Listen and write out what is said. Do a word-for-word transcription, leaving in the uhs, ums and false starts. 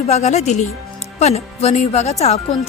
विभागाला दिली, पण वन विभागाचा कोणता